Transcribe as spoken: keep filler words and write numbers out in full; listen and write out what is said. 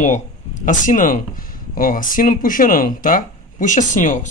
Ó. Assim não. Ó, assim não puxa não, tá? Puxa assim, ó.